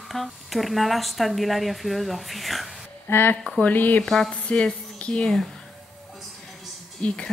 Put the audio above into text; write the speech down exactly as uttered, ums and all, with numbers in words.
Torna l'hashtag Ilaria Filosofica. Eccoli, pazzeschi. I